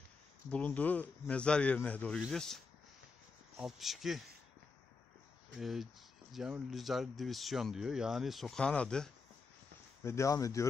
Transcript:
Bulunduğu mezar yerine doğru gidiyoruz. 62 Cem Lüzer Divisyon diyor. Yani sokağın adı. Ve devam ediyoruz.